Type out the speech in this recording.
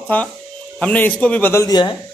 था, हमने इसको भी बदल दिया है।